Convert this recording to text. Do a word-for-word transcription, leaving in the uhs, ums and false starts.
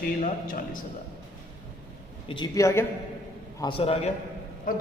छह लाख चालीस हजार। ये जीपी आ गया? हाँ सर आ गया।